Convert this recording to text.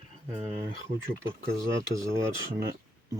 Хочу показати завершене.